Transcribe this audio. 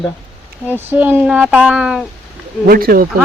हे शेण आता.